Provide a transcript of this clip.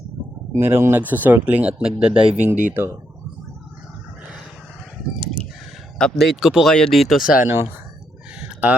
Merong nagsusurfing at nagda-diving dito. Update ko po kayo dito sa ano.